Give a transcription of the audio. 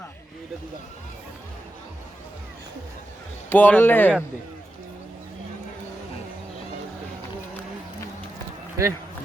পড়লে।